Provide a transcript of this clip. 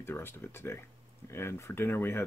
The rest of it today. And for dinner we had